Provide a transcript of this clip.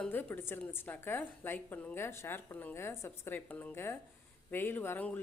வந்து பிடிச்சிருந்துச்சுனாக்கா லைக் பண்ணுங்கள், ஷேர் பண்ணுங்கள், சப்ஸ்கிரைப் பண்ணுங்கள். வெயில் வரங்குள்ள.